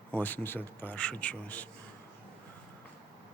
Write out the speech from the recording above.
81 чогось.